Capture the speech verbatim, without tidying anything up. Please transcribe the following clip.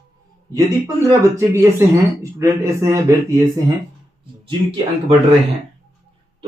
यदि पंद्रह बच्चे भी ऐसे हैं, स्टूडेंट ऐसे हैं, अभ्यर्थी ऐसे हैं जिनके अंक बढ़ रहे हैं, तो।